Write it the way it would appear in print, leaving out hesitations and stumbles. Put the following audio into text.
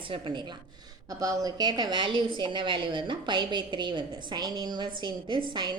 பண்ணிக்கலாம். அப்போ அவங்க கேட்ட வேல்யூஸ் என்ன வேல்யூ வருதுன்னா by by three வருது. Sine inverse into sine.